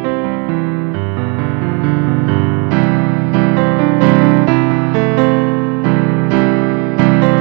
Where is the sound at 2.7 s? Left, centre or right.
Centre.